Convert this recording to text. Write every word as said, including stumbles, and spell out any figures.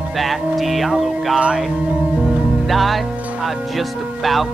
That Diallo guy. And I, I just about.